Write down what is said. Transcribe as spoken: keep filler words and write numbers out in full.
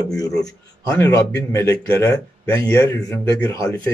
Buyurur. Hani Rabbin meleklere ben yeryüzünde bir halife.